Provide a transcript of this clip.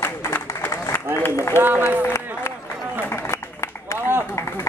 Ajmo na Hvala.